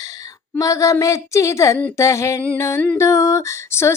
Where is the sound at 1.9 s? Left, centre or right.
Left.